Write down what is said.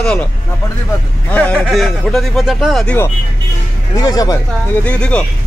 Photo దిగిపోద్దట. దిగో దిగో చెప్పాలి, దిగో దిగు దిగో.